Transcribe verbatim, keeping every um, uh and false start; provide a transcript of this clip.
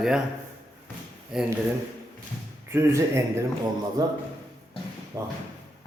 Endirim, cüzi endirim olunacaq. Bax.